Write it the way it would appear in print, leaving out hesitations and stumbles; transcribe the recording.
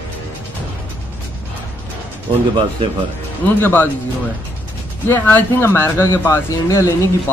उनके पास सिफर है। उनके पास जीरो है। ये I think America के पास ही, इंडिया लेने की।